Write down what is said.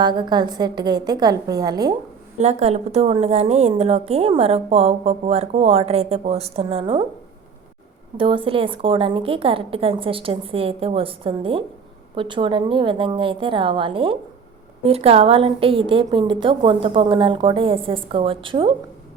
బాగా కలిసేట్టుగా అయితే కలిపేయాలి. ఇలా కలుపుతూ ఉండగానే ఇందులోకి మరొక పావు కప్పు వరకు వాటర్ అయితే పోస్తున్నాను. దోశలు వేసుకోవడానికి కరెక్ట్ కన్సిస్టెన్సీ అయితే వస్తుంది. ఇప్పుడు చూడండి, ఈ విధంగా అయితే రావాలి. మీరు కావాలంటే ఇదే పిండితో గుంత పొంగనాలు కూడా వేసేసుకోవచ్చు.